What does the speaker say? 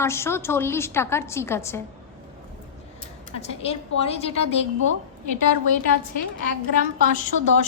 540 টাকার চিক আছে। আচ্ছা, এরপরে যেটা দেখব এটার ওয়েট আছে 1 গ্রাম 510।